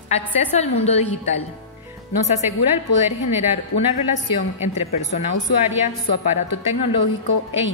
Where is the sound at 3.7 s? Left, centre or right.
Left.